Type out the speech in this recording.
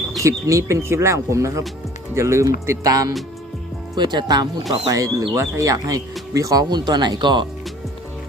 คลิปนี้เป็นคลิปแรกของผมนะครับ อย่าลืมติดตาม เพื่อจะตามหุ้นต่อไป หรือว่าถ้าอยากให้วิเคราะห์หุ้นตัวไหนก็